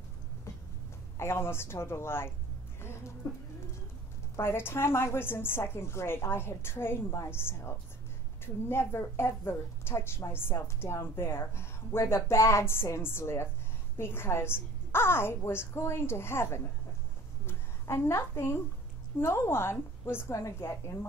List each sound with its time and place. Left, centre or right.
1.1 s a woman's voice: left
2.8 s music: left
4.4 s a woman's voice: left